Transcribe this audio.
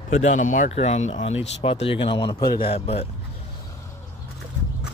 Put down a marker on each spot that you're gonna want to put it at, but.